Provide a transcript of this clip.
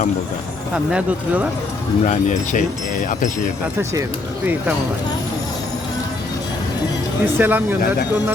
İstanbul'da. Tamam, nerede oturuyorlar? Ümraniye, Ataşehir'de. Ataşehir'de. İyi, tamam. Biz selam gönderdik. Onlar